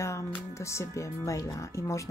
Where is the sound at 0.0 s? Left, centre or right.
Left.